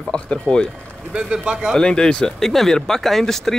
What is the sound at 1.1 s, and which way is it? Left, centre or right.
Speech, right.